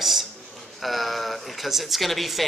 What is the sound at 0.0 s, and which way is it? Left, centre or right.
A man's voice, centre.